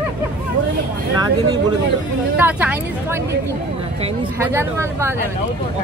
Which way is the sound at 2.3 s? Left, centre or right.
Centre.